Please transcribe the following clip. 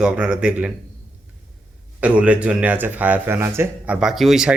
তো আপনারা দেখলেন রোলের জন্য আছে, ফায়ার প্যান আছে, আর বাকি ওই সাইড।